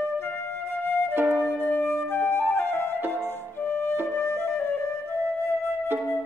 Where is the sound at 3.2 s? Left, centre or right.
Left.